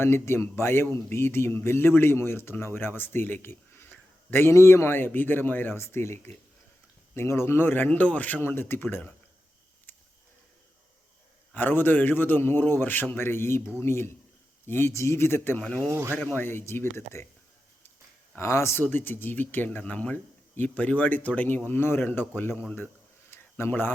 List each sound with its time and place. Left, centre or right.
0.0 s speech: left
9.9 s a sound: left
11.5 s speech: left
15.6 s speech: centre
15.9 s speech: right
16.3 s speech: left
18.3 s speech: left
23.3 s a sound: left